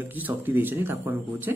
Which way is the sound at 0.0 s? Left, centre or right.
Centre.